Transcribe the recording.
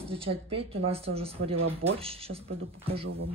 Встречать Петю. Настя уже сварила борщ. Сейчас пойду покажу вам.